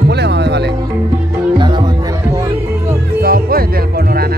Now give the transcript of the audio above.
Boleh Mas Malik. Lah telepon. Sopo yang telepon ora?